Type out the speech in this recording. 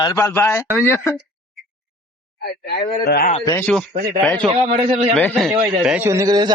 હરપાલભાઈ, હા, ભેંસું ભેંસું ભેંસું નીકળે છે.